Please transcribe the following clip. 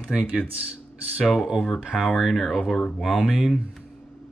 Think it's so overpowering or overwhelming.